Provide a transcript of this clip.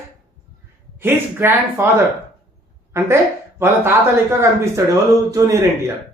His grandfather అంటే వాళ్ళ తాత లెక్క కనిపిస్తాడు. ఎవరు? జూనియర్ ఎన్టీఆర్.